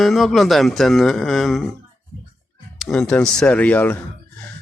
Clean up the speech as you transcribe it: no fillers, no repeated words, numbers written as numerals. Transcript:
No, oglądałem ten serial.